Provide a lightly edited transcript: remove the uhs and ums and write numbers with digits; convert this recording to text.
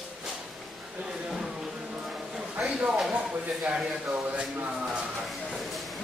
はい、どうもご乗車ありがとうございます。